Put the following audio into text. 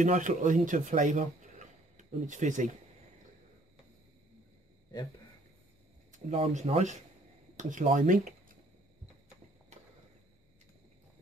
A nice little hint of flavour, and it's fizzy. Yep. Lime's nice. It's limey.